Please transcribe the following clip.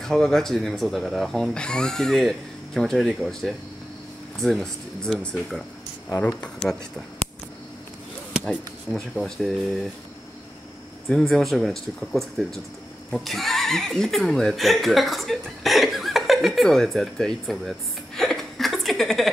顔がガチで眠そうだから、本気で気持ち悪い顔して。ズームするから。あ、ロックかかってきた。はい、面白い顔して。全然面白くない。ちょっと格好つけてる。ちょっともっといつものやつやってよ。いつものやつやってよ。いつものやつ。かっこつけて。